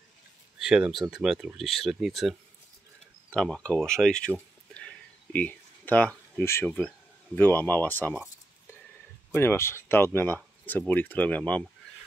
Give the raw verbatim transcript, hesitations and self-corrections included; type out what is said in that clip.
siedem centymetrów gdzieś średnicy, ta ma około sześciu i ta już się wy-, wyłamała sama, ponieważ ta odmiana cebuli, którą ja mam,